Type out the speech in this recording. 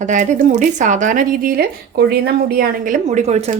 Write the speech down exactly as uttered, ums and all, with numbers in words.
അതായത് ഇത് മുടി സാധാരണ രീതിയിൽ കൊഴിയുന്ന മുടിയാണെങ്കിലും മുടി കൊഴിച്ചിൽ.